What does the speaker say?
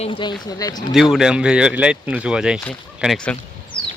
દીવ ને અંબે લાઇટનું જોવા જાય છે કનેક્શન.